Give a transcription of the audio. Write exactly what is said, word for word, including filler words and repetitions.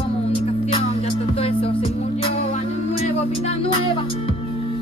Comunicación, ya todo eso se murió. Año nuevo, vida nueva.